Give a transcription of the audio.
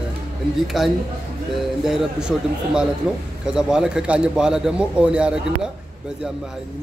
እንዲቃኝ እንዳይረብሸው ድምፁ ማለት ነው። ከዛ በኋላ ከቃኘ በኋላ ደግሞ on ያደርግና በዚህ አማካኝነት።